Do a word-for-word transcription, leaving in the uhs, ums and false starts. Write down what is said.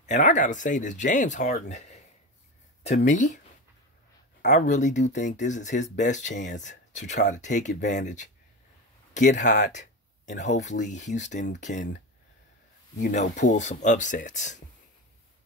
And I gotta say this, James Harden, to me, I really do think this is his best chance to try to take advantage, get hot, and hopefully Houston can, you know, pull some upsets.